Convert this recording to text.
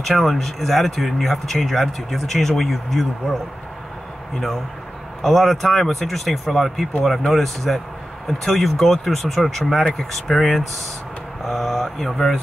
Challenge is attitude, and you have to change your attitude. You have to change the way you view the world. You know, a lot of time, what's interesting for a lot of people, what I've noticed is that until you go through some sort of traumatic experience, you know,